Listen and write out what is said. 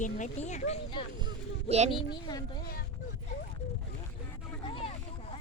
เย็นไว้เนี่ย เย็น มีหานตัว